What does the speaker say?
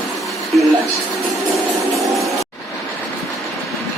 You relax.